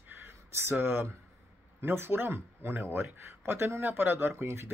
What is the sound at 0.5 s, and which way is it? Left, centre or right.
Speech, right.